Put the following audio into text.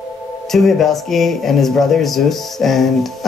Tuvia Bielski and his brother Zeus and